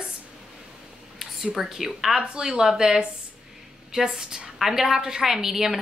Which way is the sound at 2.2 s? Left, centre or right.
Right.